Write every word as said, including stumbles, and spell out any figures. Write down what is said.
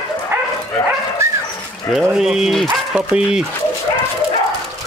Jerry, puppy.